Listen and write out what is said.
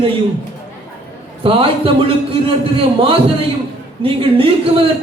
தாய் தமிழுக்கு இருக்கிற மாசனையும் நீங்கள் நீக்குவதற்கு.